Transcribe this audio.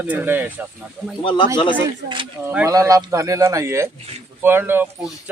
निर्णय आहे शासनाचा. तुम्हाला लाभ झाला सर? मला लाभ झालेला नाहीये, पण पुढच्या.